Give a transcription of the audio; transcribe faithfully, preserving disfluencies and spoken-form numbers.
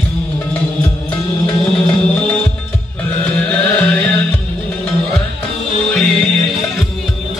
Pelayanmu aku rindu.